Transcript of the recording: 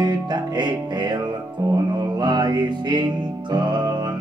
Syytä ei pelkoon oo laisinkaan.